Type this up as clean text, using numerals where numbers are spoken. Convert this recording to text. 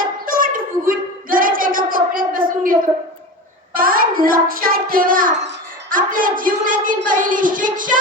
तोंड फुगून घराच्या एका कोपऱ्यात बसून घेतो. पण लक्षात ठेवा, आपल्या जीवनातील पहिली शिक्षा.